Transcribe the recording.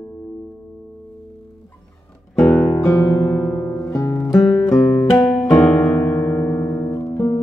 (no speech)